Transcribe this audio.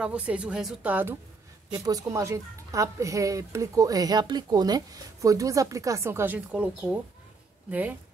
Pra vocês o resultado. Depois como a gente reaplicou, né? Foi duas aplicações que a gente colocou, né?